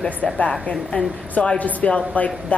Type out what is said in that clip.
A step back. And so I just felt like that.